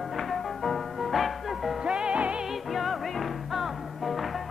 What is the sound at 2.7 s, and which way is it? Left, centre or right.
Music, centre.